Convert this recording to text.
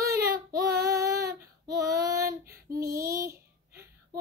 One, one, me.